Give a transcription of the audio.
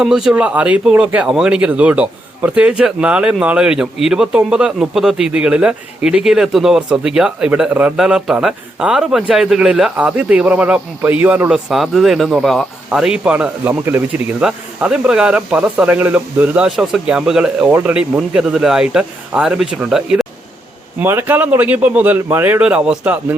സംബന്ധിച്ചുള്ള അറിയിപ്പുകളൊക്കെ അവഗണിക്കരുത് കേട്ടോ. പ്രത്യേകിച്ച് നാളെയും നാളെ കഴിഞ്ഞും 29, 30 തീയതികളിൽ ഇടുക്കിയിലെത്തുന്നവർ ശ്രദ്ധിക്കുക. ഇവിടെ റെഡ് അലർട്ടാണ്. 6 പഞ്ചായത്തുകളിൽ അതിതീവ്രമഴ പെയ്യുവാനുള്ള സാധ്യതയുണ്ടെന്നുള്ള അറിയിപ്പാണ് നമുക്ക് ലഭിച്ചിരിക്കുന്നത്. അതിൻ പ്രകാരം പല സ്ഥലങ്ങളിലും ദുരിതാശ്വാസ ക്യാമ്പുകൾ ഓൾറെഡി മുൻകരുതലായിട്ട് ആരംഭിച്ചിട്ടുണ്ട്. ഇത് മഴക്കാലം തുടങ്ങിയപ്പോൾ മുതൽ മഴയുടെ ഒരു അവസ്ഥ.